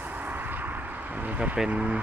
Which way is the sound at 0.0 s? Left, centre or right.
Right.